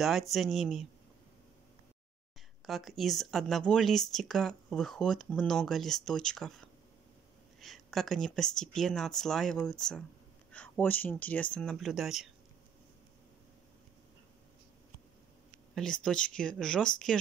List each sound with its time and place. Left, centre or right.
0.0 s speech: centre
2.6 s speech: centre
7.6 s speech: centre
15.7 s speech: centre